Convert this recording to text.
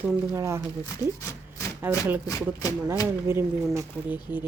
துண்டுகளாக வெட்டி அவர்களுக்கு கொடுத்தோம்னால் அவர்கள் விரும்பி உண்ணக்கூடிய கீரை.